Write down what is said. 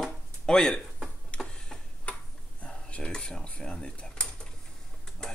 On va y aller. J'avais fait un étape.